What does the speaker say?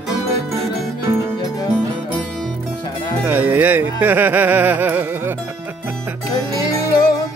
Ay, ay, ay.